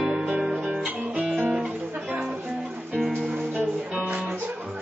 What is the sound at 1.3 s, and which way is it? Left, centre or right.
Music, right.